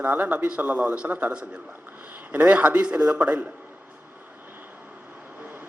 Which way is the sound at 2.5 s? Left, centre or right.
Right.